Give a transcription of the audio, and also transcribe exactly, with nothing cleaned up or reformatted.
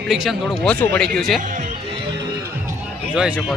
Public છે ને થોડુંક ઓછું પડી ગયું છે, જોઈ શકો.